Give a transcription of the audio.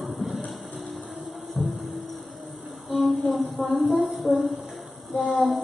And transforms us with the